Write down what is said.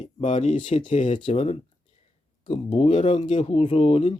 많이 쇠퇴했지만은 그 무열왕계 후손인